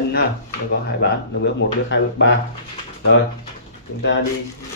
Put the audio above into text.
Ha, nó có hai bán, là bước 1, bước 2, bước 3. Rồi chúng ta đi.